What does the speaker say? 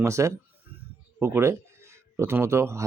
মাছের পুকুরে প্রথমত।